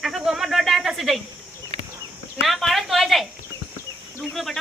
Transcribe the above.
આખા ગામમાં દોડા થશે જઈ. ના પાડે તોય જાય. ડુંગરો.